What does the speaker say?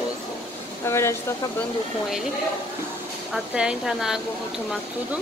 Na verdade, tô acabando com ele. Até entrar na água eu vou tomar tudo.